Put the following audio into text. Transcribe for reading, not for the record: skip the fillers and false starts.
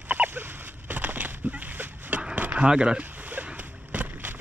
I got it.